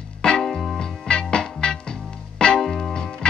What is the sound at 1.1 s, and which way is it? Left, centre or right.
Music, left.